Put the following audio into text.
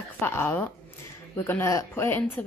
That out. We're gonna put it into